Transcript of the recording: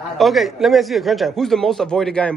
Okay, let me ask you a crunch time. Who's the most avoided guy in